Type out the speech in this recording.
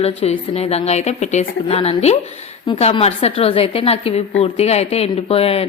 చూపిస్తున్న విధంగా అయితే పెట్టేసుకున్నానండి. ఇంకా మరుసటి రోజు అయితే నాకు ఇవి పూర్తిగా అయితే ఎండిపోయాయి.